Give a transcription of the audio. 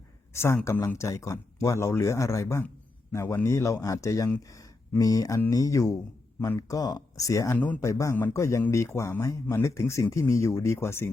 สร้างกำลังใจก่อนว่าเราเหลืออะไรบ้างนะวันนี้เราอาจจะยัง มีอันนี้อยู่ มันก็เสียอันนู้นไปบ้าง มันก็ยังดีกว่าไหมมานึกถึงสิ่งที่มีอยู่ดีกว่าสิ่ง